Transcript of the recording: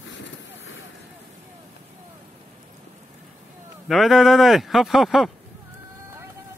Давай, давай, давай, давай. Хоп, хоп, хоп.